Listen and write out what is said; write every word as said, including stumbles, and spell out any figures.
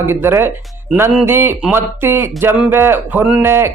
ಆಗಿದ್ದರೆ, ನಂದಿ, ಮತ್ತಿ, ಜಂಬೆ, ಹೊನ್ನೆ.